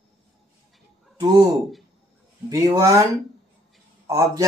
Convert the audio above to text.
To V1 object.